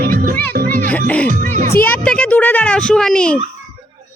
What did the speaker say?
Chair থেকে দূরে দাঁড়াও সুহানি।